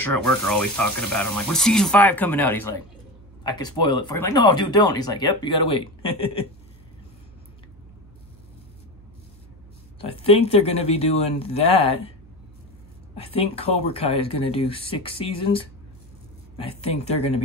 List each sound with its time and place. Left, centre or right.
0.0 s speech: centre
5.7 s speech: left
10.0 s speech: centre
13.1 s speech: centre
16.6 s speech: centre